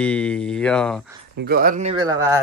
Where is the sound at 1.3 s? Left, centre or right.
Right; by 2.4 s centre.